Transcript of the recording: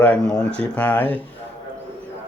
แรงงงชิบหาย